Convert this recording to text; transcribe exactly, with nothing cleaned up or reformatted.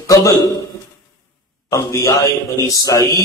कबल अंबियाए बनी इसराइल।